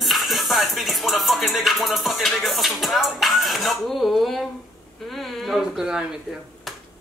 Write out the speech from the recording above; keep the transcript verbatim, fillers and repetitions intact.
Bad biddies wanna fuck a nigga, wanna fuck a nigga for some clout. No. Ooh. Mm. That was a good line right there.